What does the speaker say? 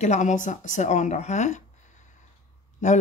Julle almal se aandag, hè? Nou.